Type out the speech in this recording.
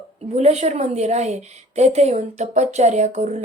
भुलेश्वर मंदिर आहे, तेथे येऊन तपश्चर्या करू.